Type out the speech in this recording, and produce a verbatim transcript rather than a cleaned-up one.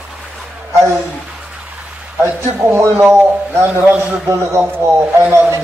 Hay hay tiggu muynowo ne andi raltude dolle kam ko aynaɓe.